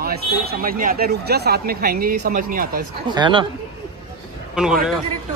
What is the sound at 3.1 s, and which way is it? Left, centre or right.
Speech, centre.